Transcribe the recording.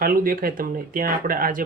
ખાલું દેખાય તમને, ત્યાં આપણે આ જે